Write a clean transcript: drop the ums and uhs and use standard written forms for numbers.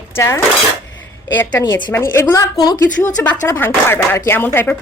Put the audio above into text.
একটা নিয়েছি, মানে এগুলো কোনো কিছু হচ্ছে বাচ্চারা ভাঙতে পারবে না আর কি, এমন টাইপের।